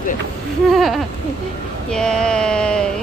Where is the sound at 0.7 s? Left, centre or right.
Centre.